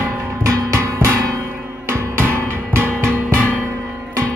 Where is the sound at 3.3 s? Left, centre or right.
Left.